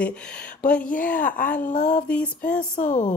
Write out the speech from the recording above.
But yeah, I love these pencils.